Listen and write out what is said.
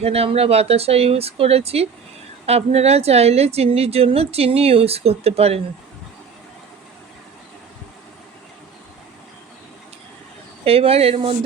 এখানে আমরা বাতাসা ইউজ করেছি, আপনারা চাইলে চিনির জন্য চিনি ইউজ করতে পারেন। এবার এর মধ্যে।